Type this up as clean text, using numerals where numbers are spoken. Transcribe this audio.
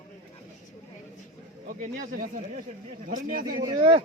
ওকে, নিয়ে আসেন, ধরে নিয়ে আসেন।